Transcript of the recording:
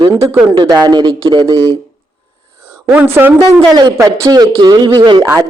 இருந்து கொண்டுதான் இருக்கிறது. உன் சொந்தங்களை பற்றிய கேள்விகள்.